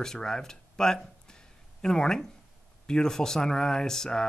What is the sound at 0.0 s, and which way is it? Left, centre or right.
Speech, centre.